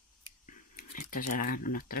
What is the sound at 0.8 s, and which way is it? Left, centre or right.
Typing, left.